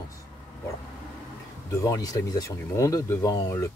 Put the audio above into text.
Voilà. Devant l'islamisation du monde, devant le